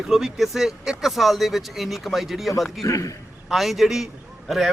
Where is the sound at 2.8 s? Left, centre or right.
Left.